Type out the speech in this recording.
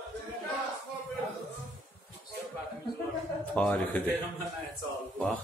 Tarixidir. Bax.